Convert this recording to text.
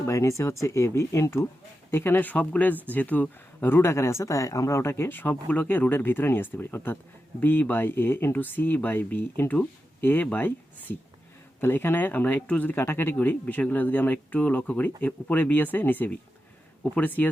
By নিচে হচ্ছে A B into, এখানে সবগুলো যেহেতু রুট আকারে আছে, তাই আমরা ওটাকে সবগুলোকে রুটের ভিতরে নিয়ে আসতে পারি, অর্থাৎ b by a into c by b into a by c। তাহলে এখানে আমরা একটু যদি কাটাকাটি করি, বিষয়গুলো যদি আমরা একটু লক্ষ্য করি, উপরে বি আছে, নিচে বি, উপরে সি।